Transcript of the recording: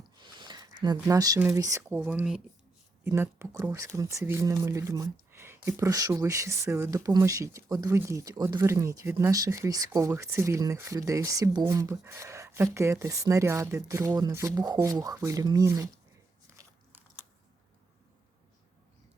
Над нашими військовими і над Покровським цивільними людьми. І прошу вищі сили, допоможіть, одведіть, одверніть від наших військових цивільних людей всі бомби, ракети, снаряди, дрони, вибухову хвилю, міни.